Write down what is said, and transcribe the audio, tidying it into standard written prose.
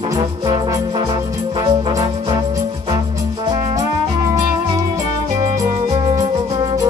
(no speech)